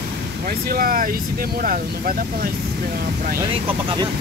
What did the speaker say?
Mas se lá, e se demorar, não vai dar pra nós pegar uma praia. Olha em Copacabana.